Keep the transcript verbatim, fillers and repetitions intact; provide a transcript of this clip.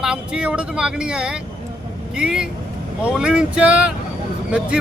आमची एवढंच मागणी आहे की मौलवींच्या मस्जिद.